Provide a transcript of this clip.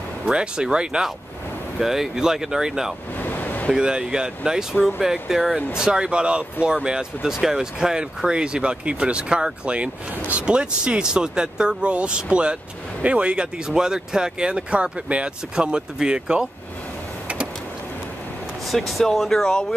We're actually right now. Okay, you'd like it right now. Look at that, you got nice room back there, and sorry about all the floor mats, but this guy was kind of crazy about keeping his car clean. Split seats, so that third row split. Anyway, you got these WeatherTech and the carpet mats that come with the vehicle. 6-cylinder all-wheel.